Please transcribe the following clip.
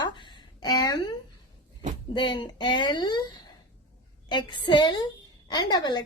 M, then L, XL and double.